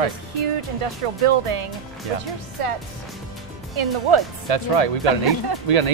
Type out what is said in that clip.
This huge industrial building, but you're set in the woods. That's right. We've got an